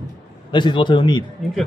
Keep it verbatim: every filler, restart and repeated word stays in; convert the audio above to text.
This is what you need.